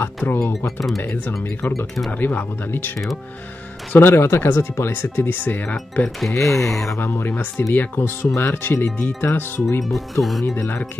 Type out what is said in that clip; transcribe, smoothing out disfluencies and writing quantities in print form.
4, 4 e mezza, non mi ricordo a che ora arrivavo dal liceo. Sono arrivato a casa tipo alle 7 di sera perché eravamo rimasti lì a consumarci le dita sui bottoni dell'arcade.